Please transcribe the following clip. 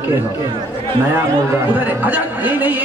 के हो नया मुर्गा। उधर है, आजा। नहीं नहीं।